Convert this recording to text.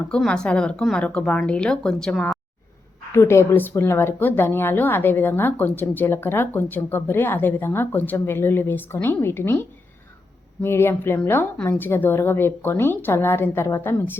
మసాలా వరకు మరొక బాండీలో కొంచెం 2 టేబుల్ స్పూన్ల వరకు ధనియాలు, అదేవిధంగా కొంచెం జీలకర్ర, కొంచెం కొబ్బరి, అదేవిధంగా కొంచెం వెల్లుల్లి వేసుకొని వీటిని మీడియం ఫ్లేమ్లో మంచిగా దోరగా వేపుకొని చల్లారిన తర్వాత మిక్సీ.